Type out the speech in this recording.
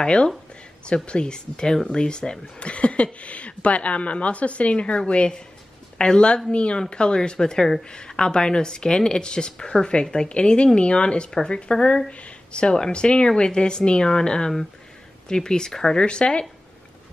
So please don't lose them. But I'm also sitting her with, I love neon colors with her albino skin. It's just perfect. Like anything neon is perfect for her. So I'm sitting here with this neon three-piece Carter set.